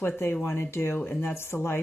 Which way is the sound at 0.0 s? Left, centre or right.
Left.